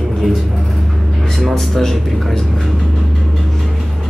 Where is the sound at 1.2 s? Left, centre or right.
Centre.